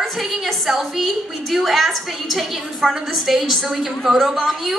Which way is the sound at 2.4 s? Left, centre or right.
Centre.